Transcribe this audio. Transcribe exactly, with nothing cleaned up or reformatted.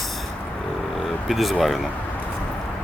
Е, Під Ізварино.